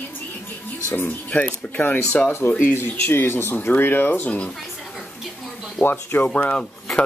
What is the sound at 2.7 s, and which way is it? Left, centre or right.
Speech, left.